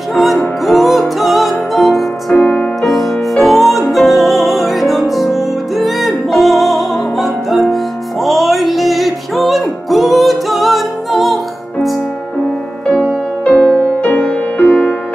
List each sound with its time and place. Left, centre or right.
0.1 s music: centre
2.3 s music: left
2.8 s music: centre
13.4 s music: centre
14.0 s music: left